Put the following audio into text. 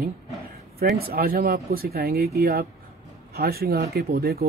Friends, आज हम आपको सिखाएंगे कि आप हार श्रृंगार के पौधे को।